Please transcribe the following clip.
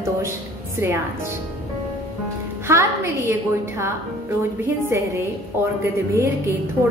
संतोष श्रेयांश। हाथ में लिए गोईठा रोज भिन सहरे और गदभेर के थोड़ा।